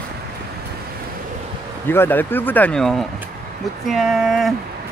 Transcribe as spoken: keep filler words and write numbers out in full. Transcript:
얘가 날 끌고 다녀. 모찌야.